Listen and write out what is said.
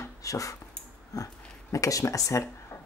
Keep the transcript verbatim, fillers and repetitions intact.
شوف ما كاش ما أسهل.